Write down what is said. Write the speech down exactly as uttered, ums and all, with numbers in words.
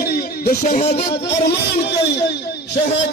د شهادت ارمان کوي، شهادت.